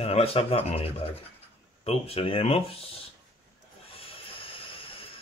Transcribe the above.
Now let's have that money bag. Boots and earmuffs.